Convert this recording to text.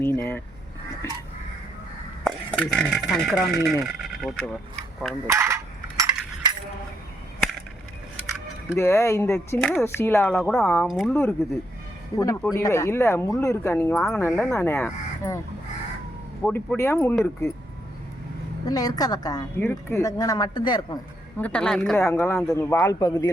மீன், சங்கரா மீன் போட்டு குழம்பு வச்சு. இந்த சின்ன சீலாவில் கூட முள் இருக்குது, பொடி பொடியே. இல்லை, முள் இருக்கா? நீங்கள் வாங்கினேன்ல நான், பொடி பொடியாக முள் இருக்குது. இல்லை, இருக்காதக்கா. இருக்கு. இங்கே மட்டும்தான் இருக்கும், இங்கிட்டலாம். இல்லை, அங்கெல்லாம் அந்த வால் பகுதி.